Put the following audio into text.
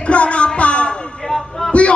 Background apa? Kuwi.